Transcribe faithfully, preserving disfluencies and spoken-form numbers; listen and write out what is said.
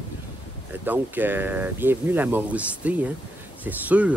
Donc, euh, bienvenue la morosité, hein? C'est sûr.